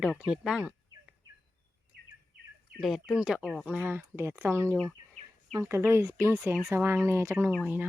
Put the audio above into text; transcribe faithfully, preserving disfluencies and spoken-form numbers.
ดอกเห็ดบ้าง แดดเพิ่งจะออกนะคะ แดดส่องอยู่ มันก็เลยมีแสงสว่างแน่จักหน่อยนะ